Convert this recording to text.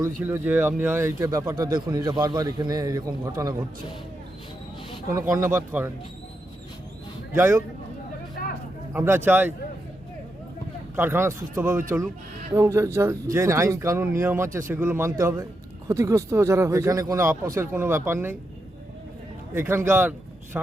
বলেছিল যে আপনি এইটা ব্যাপারটা দেখুন, এটা বারবার এখানে এরকম ঘটনা ঘটছে, কোনো কর্ণপাত করেনি। যাই হোক, আমরা চাই কারখানা সুস্থভাবে চলুক, এবং যে আইন কানুন নিয়ম আছে সেগুলো মানতে হবে। ক্ষতিগ্রস্ত যারা হয়েছে, এখানে কোনো আপোষের কোনো ব্যাপার নেই। এখানকার।